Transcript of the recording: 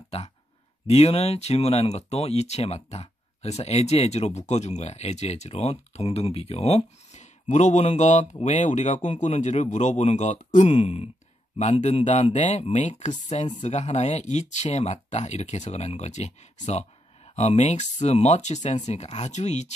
맞다. 니은을 질문하는 것도 이치에 맞다. 그래서 as as로 묶어준 거야. as as로 동등 비교. 물어보는 것, 왜 우리가 꿈꾸는지를 물어보는 것은 만든다인데 make sense가 하나의 이치에 맞다. 이렇게 해석을 하는 거지. 그래서 makes much sense니까 아주 이치.